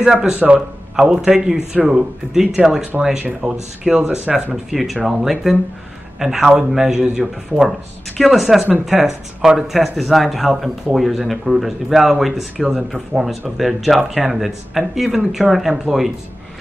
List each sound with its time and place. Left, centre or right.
0.0 s speech: centre
4.6 s a man's voice: centre